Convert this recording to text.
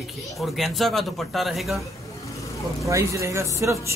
देखिए, और गेंजा का दुपट्टा रहेगा और प्राइस रहेगा सिर्फ।